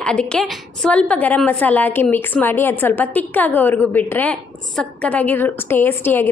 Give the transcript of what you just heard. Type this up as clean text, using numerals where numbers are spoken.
ಅದಕ್ಕೆ ಸ್ವಲ್ಪ ಗರಂ ಮಸಾಲ ಹಾಕಿ ಮಿಕ್ಸ್ ಮಾಡಿ ಅದು ಸ್ವಲ್ಪ ತಿಕ್ಕಾಗೋವರೆಗೂ ಬಿಟ್ಟರೆ ಸಖತ್ತಾಗಿ ಟೇಸ್ಟಿಯಾಗಿ.